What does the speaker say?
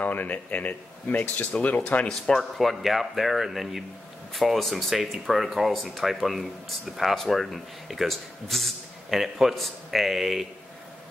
And it makes just a little tiny spark plug gap there, and then you follow some safety protocols and type on the password, and it goes zzz, and it puts a